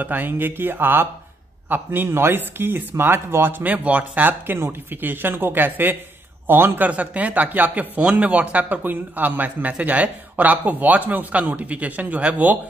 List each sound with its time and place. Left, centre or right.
0.0 s speech: right